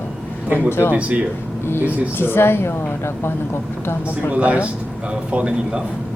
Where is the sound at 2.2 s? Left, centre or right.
Left.